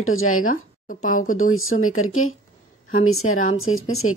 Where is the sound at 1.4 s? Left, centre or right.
Left.